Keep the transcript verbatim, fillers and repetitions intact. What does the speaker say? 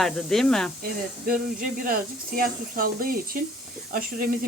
Değil mi? Evet, börülce birazcık siyah su saldığı için aşuremizin.